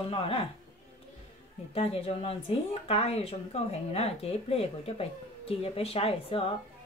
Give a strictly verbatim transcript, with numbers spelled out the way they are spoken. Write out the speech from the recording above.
Nó nè người ta chỉ dùng non gì cái dùng câu hẹn nè chỉ play của cho bài chỉ cho bé sai sao.